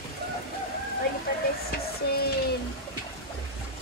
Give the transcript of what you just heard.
Oli pakai sisem.